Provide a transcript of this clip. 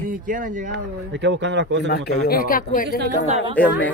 Ni siquiera han llegado, güey. Es que buscando las cosas como están. Es que acuérdense. Ellos me